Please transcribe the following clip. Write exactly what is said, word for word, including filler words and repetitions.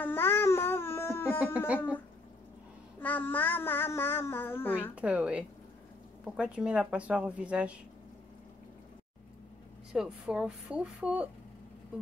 Maman, maman, maman, maman, maman, maman. Oui, Chloé. Pourquoi tu mets la passoire au visage? So for fufu.